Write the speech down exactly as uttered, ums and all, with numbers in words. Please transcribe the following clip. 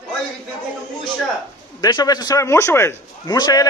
Olha, ele pegou um murcha. Deixa eu ver se o seu é murcho, Wesley. Murcha ele.